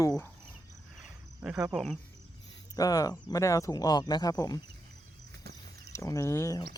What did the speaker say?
นะครับผม ก็ไม่ได้เอาถุงออกนะครับผม ตรงนี้